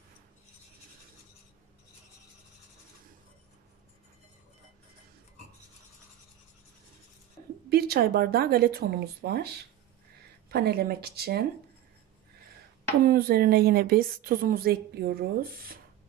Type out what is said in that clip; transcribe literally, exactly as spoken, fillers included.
Bir çay bardağı galeta unumuz var. Panelemek için. Bunun üzerine yine biz tuzumuzu ekliyoruz.